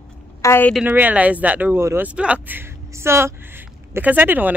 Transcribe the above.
I didn't realize that the road was blocked. So because I didn't want